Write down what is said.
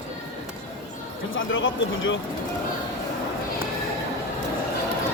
점수 안 들어갔고 분주.